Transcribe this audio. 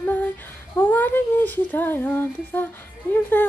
ない。終わりにしたいなんてさ。人生。